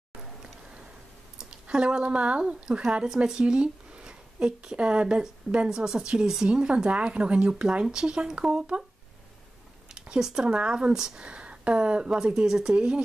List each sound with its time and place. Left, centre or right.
1.4 s a woman's voice: centre
9.9 s speech: centre